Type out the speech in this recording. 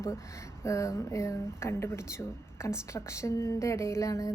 കണ്ടുപിടിച്ചു. കൺസ്ട്രക്ഷന്റെ ഇടയിലാണ്.